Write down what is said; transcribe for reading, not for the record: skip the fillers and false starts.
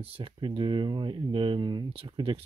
Circuit.